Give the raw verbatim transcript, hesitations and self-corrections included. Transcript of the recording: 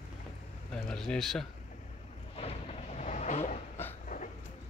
Najważniejsze. O.